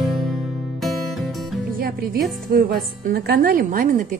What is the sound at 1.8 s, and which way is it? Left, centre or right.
A woman's voice, right.